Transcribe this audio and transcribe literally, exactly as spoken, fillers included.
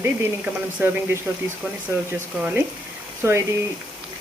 దీన్ని ఇంకా మనం సర్వింగ్ డిష్లో తీసుకొని సర్వ్ చేసుకోవాలి. సో ఇది.